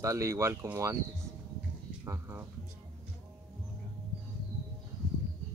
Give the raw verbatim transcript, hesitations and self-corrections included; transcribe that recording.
Sale igual como antes. Ajá.